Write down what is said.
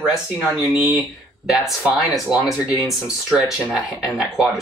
Resting on your knee, that's fine as long as you're getting some stretch in that quadricep.